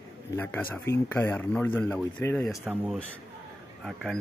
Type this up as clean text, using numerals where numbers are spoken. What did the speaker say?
La casa finca de Arnoldo en La Buitrera, ya estamos acá en